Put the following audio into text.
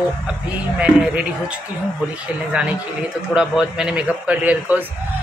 अभी मैं रेडी हो चुकी हूँ होली खेलने जाने के लिए। तो थोड़ा बहुत मैंने मेकअप कर लिया because.